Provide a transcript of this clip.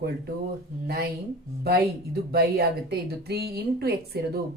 To 9 by, ಇದು by ಆಗುತ್ತೆ, ಇದು 3 ಇಂಟು ಎಕ್ಸ್ ಇರೋದು.